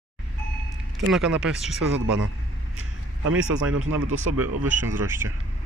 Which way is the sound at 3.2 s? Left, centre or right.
Right.